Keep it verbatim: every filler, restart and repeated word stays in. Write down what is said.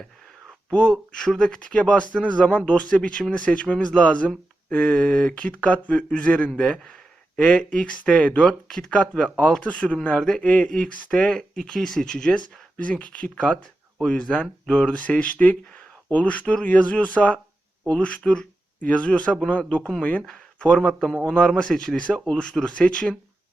Bu şuradaki tike bastığınız zaman dosya biçimini seçmemiz lazım. Ee, KitKat ve üzerinde E X T dört, KitKat ve altı sürümlerde E X T ikiyi seçeceğiz. Bizimki KitKat. O yüzden dördü seçtik. Oluştur yazıyorsa oluştur yazıyorsa buna dokunmayın. Formatlama onarma seçiliyse oluşturu seçin.